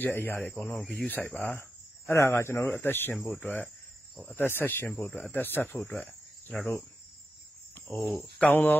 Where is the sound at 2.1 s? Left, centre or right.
Left.